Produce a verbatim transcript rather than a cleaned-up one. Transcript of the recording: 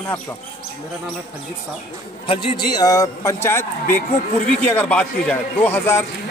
है आपका? मेरा नाम है फलजीत साहब। फलजीत जी, पंचायत बेको पूर्वी की अगर बात की जाए, दो हज़ार।